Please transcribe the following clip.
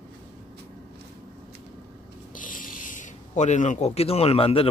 올해는 꽃기둥을 만들어.